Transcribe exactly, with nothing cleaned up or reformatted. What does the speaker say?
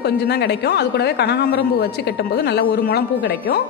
கொஞ்சம் தான் கிடைக்கும். அது கூடவே கனகாம்பரம் பூ வச்சு கட்டும்போது நல்லா ஒரு முழம் பூ கிடைக்கும்.